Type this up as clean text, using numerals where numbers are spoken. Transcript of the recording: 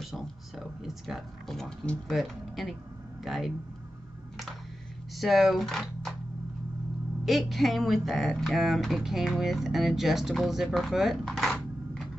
So it's got a walking foot and a guide. So it came with that. It came with an adjustable zipper foot.